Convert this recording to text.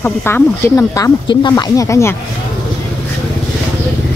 08 1958 1987 nha cả nhà.